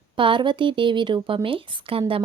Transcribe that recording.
పార్వతీదేవి రూపమే స్కందమాత.